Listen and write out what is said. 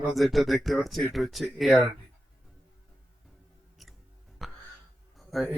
আমরা যেটা দেখতে পাচ্ছি এটা হচ্ছে এআরডি।